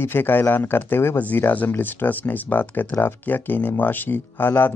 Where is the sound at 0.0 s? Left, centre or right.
Left.